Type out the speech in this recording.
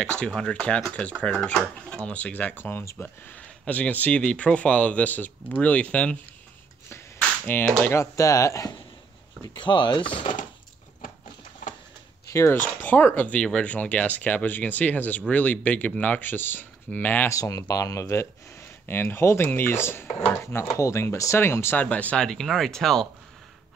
X200 cap because Predators are almost exact clones. But as you can see, the profile of this is really thin. And I got that because here is part of the original gas cap. As you can see, it has this really big obnoxious mass on the bottom of it. And holding these, or not holding, but setting them side by side, you can already tell